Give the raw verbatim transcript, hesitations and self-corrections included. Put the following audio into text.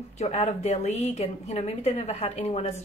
You're out of their league, and you know, maybe they've never had anyone as a